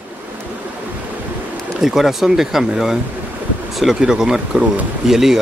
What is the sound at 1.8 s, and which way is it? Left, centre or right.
Speech, centre.